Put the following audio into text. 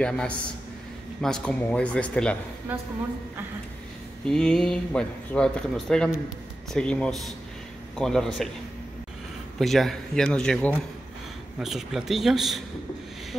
Ya más como es de este lado. Más común, ajá. Y bueno, pues ahorita que nos traigan, seguimos con la reseña. Pues ya nos llegó nuestros platillos.